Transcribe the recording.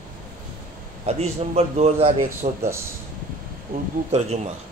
हदीस नंबर 2110, उर्दू तर्जुमा।